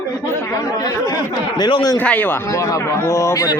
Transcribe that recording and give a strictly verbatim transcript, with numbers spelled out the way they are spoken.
ได้ลงเงินใครวะ บ่ครับบ่ บ่บ่ได้